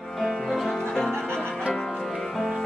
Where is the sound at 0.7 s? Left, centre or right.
Centre.